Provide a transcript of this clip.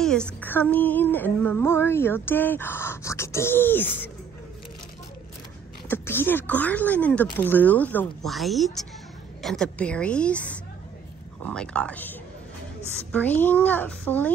Is coming and Memorial Day. Look at these. The beaded garland in the blue, the white, and the berries. Oh my gosh. Spring fling.